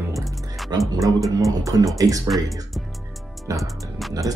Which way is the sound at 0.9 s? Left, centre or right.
Right.